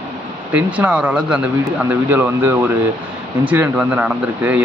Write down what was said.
Tension ஆகிற அளவுக்கு அந்த வீடியோவில் வந்து ஒரு இன்சிடெண்ட் வந்து நடந்திருக்கு.